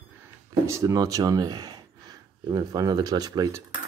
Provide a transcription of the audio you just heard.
You see the notch on there. We're going to find another clutch plate.